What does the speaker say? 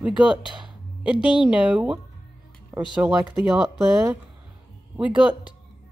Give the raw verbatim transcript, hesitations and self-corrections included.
We got a Dino. Also like the art there. We got.